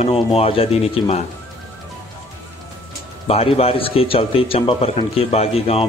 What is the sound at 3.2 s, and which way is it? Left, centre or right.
A man's voice, centre.